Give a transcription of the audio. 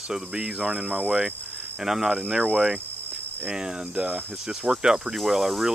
So the bees aren't in my way and I'm not in their way, and it's just worked out pretty well. I really